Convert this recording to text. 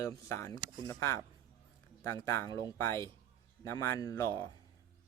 มสารคุณภาพ ต่างๆลงไป น้ำมันหล่อ